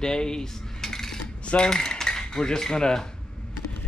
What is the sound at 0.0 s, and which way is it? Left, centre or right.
Cutlery, centre.